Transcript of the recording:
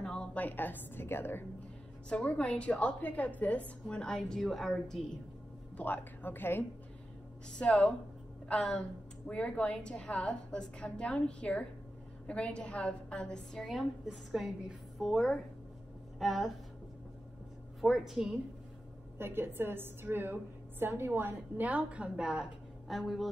And all of my S together. So we're going to, I'll pick up this when I do our D block, okay? So we are going to have, let's come down here. I'm going to have the cerium. This is going to be 4F14. That gets us through 71. Now come back and we will